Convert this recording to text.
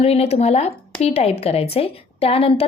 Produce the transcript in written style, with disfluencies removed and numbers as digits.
आंगळीने तुम्हाला P type करायचे. त्यानंतर.